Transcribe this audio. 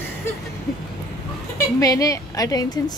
मैंने अटेंशन।